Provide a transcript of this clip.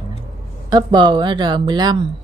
Oppo R15.